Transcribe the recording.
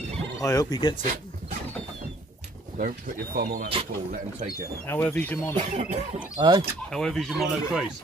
I hope he gets it. Don't put your thumb on that spool, let him take it. How heavy's your mono? Eh? How heavy's your mono trace?